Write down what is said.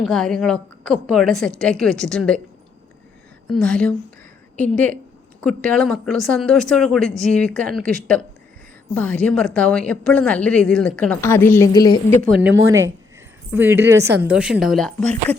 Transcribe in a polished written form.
കാര്യങ്ങളൊക്കെ ഇപ്പോൾ അവിടെ സെറ്റാക്കി വെച്ചിട്ടുണ്ട്. എന്നാലും എന്റെ കുട്ടികളും മക്കളും സന്തോഷത്തോടു കൂടി ജീവിക്കാൻ എനിക്കിഷ്ടം. ഭാര്യയും ഭർത്താവും എപ്പോഴും നല്ല രീതിയിൽ നിൽക്കണം. അതില്ലെങ്കിൽ എന്റെ പൊന്നുമോനെ വീടിലൊരു സന്തോഷം ഉണ്ടാവില്ല, ബർക്കത്ത്.